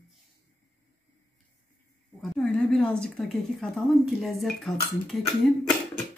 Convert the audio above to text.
Şöyle birazcık da kekik atalım ki lezzet katsın kekiğin.